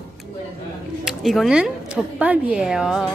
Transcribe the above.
이거는 덮밥이에요.